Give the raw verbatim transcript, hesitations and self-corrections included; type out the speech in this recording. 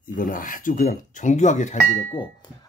이거는 아주 그냥 정교하게 잘 그렸고.